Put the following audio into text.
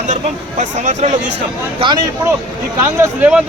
సందర్భం 10 సంవత్సరాల్లో చూసినాం. కానీ ఇప్పుడు ఈ కాంగ్రెస్ రేవంత్